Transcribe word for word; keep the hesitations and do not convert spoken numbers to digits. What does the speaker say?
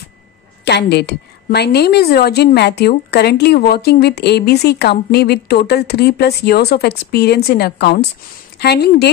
Candidate. My name is Rojin Matthew, currently working with A B C company with total three plus years of experience in accounts, handling day.